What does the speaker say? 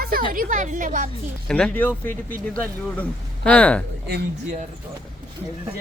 Sorry പറഞ്ഞ ബാപ്ജി. എന്താ? Video of ചെയ്തിട്ട് പിന്നെ തല്ലുകൂടും. ആ. MGR.